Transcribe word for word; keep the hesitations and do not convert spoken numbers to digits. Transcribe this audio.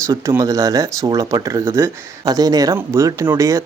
சுற்றுமதிலால் சூழப்பட்டிருக்குது. அதே நேரம் வீட்டினுடைய